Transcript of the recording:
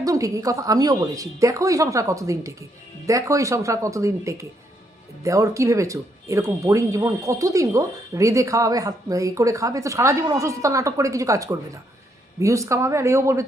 একদম ঠিক, এই কথা আমিও বলেছি। দেখো এই সংসার কতদিন টেকে, দেখো এই সংসার কতদিন টেকে। দেওর কি ভেবেছো এরকম বোরিং জীবন কতদিন গো? রেঁধে খাওয়াবে, হাত এ করে খাওয়াবে, তো সারা জীবন অসুস্থতা নাটক করে কিছু কাজ করবে না, ভিউজ কামাবে। আর এও বলবে।